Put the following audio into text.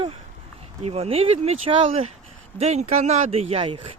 І вони відмічали День Канади, я їх.